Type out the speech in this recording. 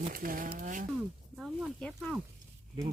นะจ๊ะ เราม่วนเก็บเฮา ดึง